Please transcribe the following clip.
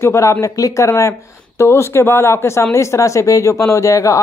के ऊपर आपने क्लिक करना है। तो उसके बाद आपके सामने इस तरह से पेज ओपन हो जाएगा।